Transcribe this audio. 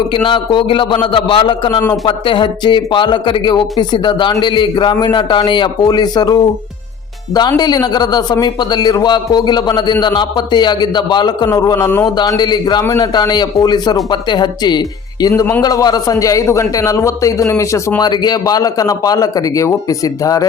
ತಾಲೂಕಿನ ಕೋಗಿಲಬನದ ಬಾಲಕನನ್ನು ಪತ್ತೆ ಹಚ್ಚಿ ಪಾಲಕರಿಗೆ ಒಪ್ಪಿಸಿದ ದಾಂಡೇಲಿ ಗ್ರಾಮೀಣ ಠಾಣೆಯ ಪೊಲೀಸರು. ದಾಂಡೇಲಿ ನಗರದ ಸಮೀಪದಲ್ಲಿರುವ ಕೋಗಿಲಬನದಿಂದ ನಾಪತ್ತೆಯಾಗಿದ್ದ ಬಾಲಕನೋರ್ವನನ್ನು ದಾಂಡೇಲಿ ಗ್ರಾಮೀಣ ಠಾಣೆಯ ಪೊಲೀಸರು ಪತ್ತೆ ಹಚ್ಚಿ ಇಂದು ಮಂಗಳವಾರ ಸಂಜೆ 5:45 ಸುಮಾರಿಗೆ ಬಾಲಕನ ಪಾಲಕರಿಗೆ ಒಪ್ಪಿಸಿದ್ದಾರೆ.